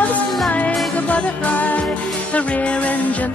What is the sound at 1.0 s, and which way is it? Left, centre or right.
Music, left.